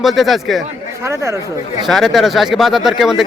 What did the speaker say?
বলতেছে আজকে? 1350। 1350। আজকে বাজার দর কেমন?